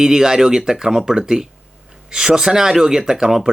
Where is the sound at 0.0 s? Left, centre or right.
Centre.